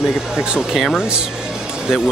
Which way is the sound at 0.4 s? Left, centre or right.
Centre.